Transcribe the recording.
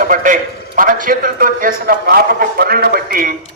మన చేతులతో చేసిన పాపపు పనులను బట్టి.